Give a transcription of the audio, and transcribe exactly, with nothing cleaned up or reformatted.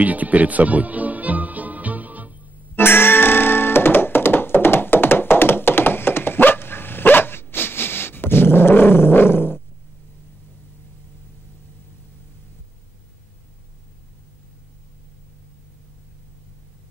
Видите перед собой.